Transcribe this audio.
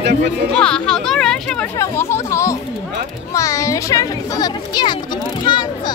哇，好多人是不是？我后头满是这个店，这个摊子。